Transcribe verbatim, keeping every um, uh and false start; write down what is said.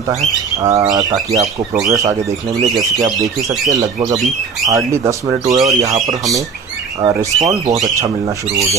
है ताकि आपको प्रोग्रेस आगे देखने मिले। जैसे कि आप देख ही सकते हैं लगभग अभी हार्डली दस मिनट हुए और यहाँ पर हमें रिस्पॉन्स बहुत अच्छा मिलना शुरू हो गया।